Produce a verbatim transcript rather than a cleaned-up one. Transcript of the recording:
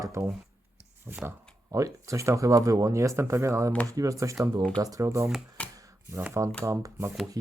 Kartą. Dobra. Oj, coś tam chyba było. Nie jestem pewien, ale możliwe, że coś tam było. Gastrodon, dobra, Phantump, Makuhita.